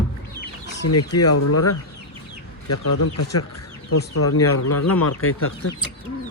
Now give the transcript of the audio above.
Sinekli yavrulara yakaladığım kaçak postaların yavrularına markayı taktık.